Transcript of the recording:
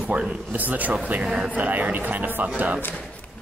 Important. This is a trochlear nerve that I already kind of fucked up.